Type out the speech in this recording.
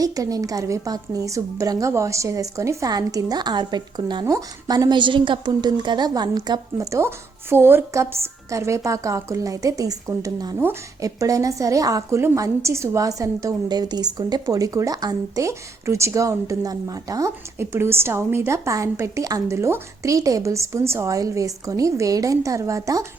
ఇక్కడ నేను కరివేపాకుని శుభ్రంగా వాష్ చేసేసుకొని ఫ్యాన్ కింద ఆరబెట్టుకున్నాను. మన మెజరింగ్ కప్ ఉంటుంది కదా, 1 కప్తో 4 కప్స్ కరివేపాకు ఆకులను అయితే తీసుకుంటున్నాను. ఎప్పుడైనా సరే ఆకులు మంచి సువాసనతో ఉండేవి తీసుకుంటే పొడి కూడా అంతే రుచిగా ఉంటుందన్నమాట. ఇప్పుడు స్టవ్ మీద ప్యాన్ పెట్టి అందులో 3 టేబుల్ స్పూన్స్ ఆయిల్ వేసుకొని వేడైన తర్వాత